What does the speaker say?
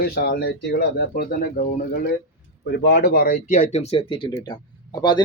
Shawl നൈറ്റികൾ, അതേപോലെ തന്നെ ഗൗണുകൾ, ഒരുപാട് വെറൈറ്റി ഐറ്റംസ് എത്തിയിട്ടുണ്ട് കേട്ടോ. അപ്പോൾ അതിന്.